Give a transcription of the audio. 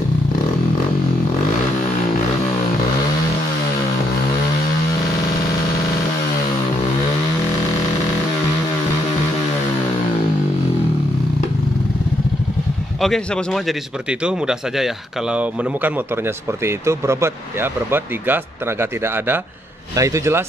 Oke, sahabat semua, jadi seperti itu, mudah saja ya. Kalau menemukan motornya seperti itu, berebet ya, berebet digas, tenaga tidak ada. Nah, itu jelas.